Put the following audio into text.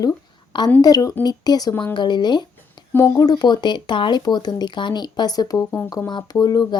అందరూ నిత్య సుమంగళిలే. మొగుడు పోతే తాళి పోతుంది కానీ పసుపు, కుంకుమ, పూలు.